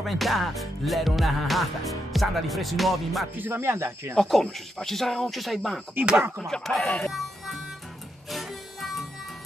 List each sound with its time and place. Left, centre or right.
0.0 s music: centre
3.3 s speech: right
4.2 s music: centre
6.4 s speech: centre
7.1 s music: centre